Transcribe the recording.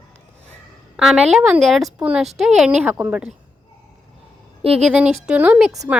ಆಮೇಲೆ 1-2 ಸ್ಪೂನಷ್ಟು ಎಣ್ಣೆ ಹಾಕೊಂಬಿಡ್ರಿ. ಈಗ ಇದನ್ನಿಷ್ಟೂ ಮಿಕ್ಸ್.